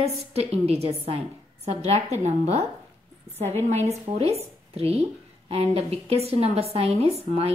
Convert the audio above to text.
Integer sign. Subtract the number. 7 minus 4 is 3 and the biggest number sign is minus.